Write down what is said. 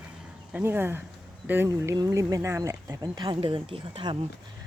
อันนี้ก็เดินอยู่ริมแม่น้ำแหละ แต่เป็นทางเดินที่เขาทำ